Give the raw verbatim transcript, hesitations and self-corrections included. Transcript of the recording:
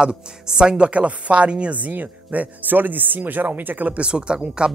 Saindo aquela farinhazinha, né? Você olha de cima, geralmente aquela pessoa que está com o cabelo